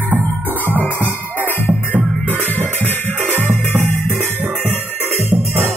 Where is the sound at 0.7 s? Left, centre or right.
Left.